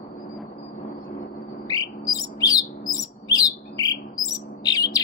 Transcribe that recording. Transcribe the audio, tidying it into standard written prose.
(no speech)